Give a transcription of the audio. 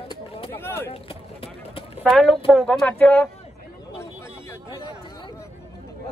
Xã Lũng Pù có mặt chưa?